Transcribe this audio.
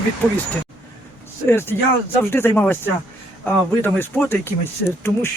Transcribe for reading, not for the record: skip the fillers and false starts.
Відповісти. Я завжди займалася видами спорту якимись, тому що.